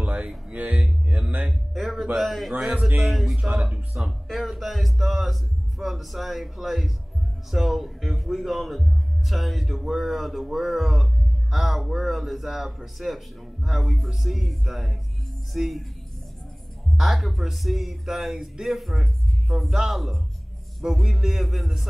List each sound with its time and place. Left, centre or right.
0.0 s music: right
0.5 s speech: right
1.5 s a man's voice: centre
3.9 s speech: right
4.3 s a man's voice: centre
16.9 s a man's voice: centre